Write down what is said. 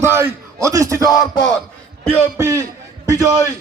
তাই অধিষ্ঠিত হওয়ার পর বিএনপি বিজয়।